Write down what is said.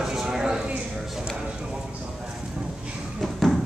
Or something.